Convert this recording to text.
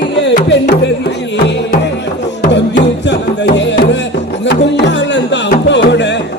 பெண்கதி கொஞ்சம் சலங்க ஏற அங்க கும்மாளந்தான் போட.